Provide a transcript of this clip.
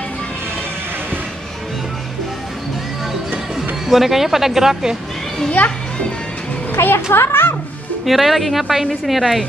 Bonekanya pada gerak ya? Iya. Kayak horor. Nih Rai lagi ngapain di sini, Rai?